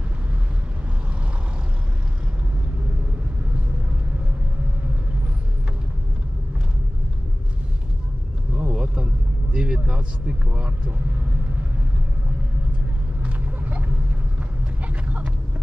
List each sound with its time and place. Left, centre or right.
8.5 s vehicle: right
11.1 s speech: right
13.2 s vehicle: right